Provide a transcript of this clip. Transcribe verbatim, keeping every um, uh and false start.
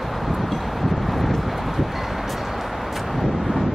(no speech)